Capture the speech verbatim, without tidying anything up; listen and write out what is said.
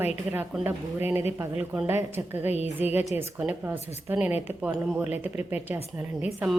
బయటకు రాకుండా, బూరె అనేది పగలకుండా చక్కగా ఈజీగా చేసుకునే ప్రాసెస్తో నేనైతే పూర్ణం బూరెలు అయితే ప్రిపేర్ చేస్తున్నానండి. సమ్మర్.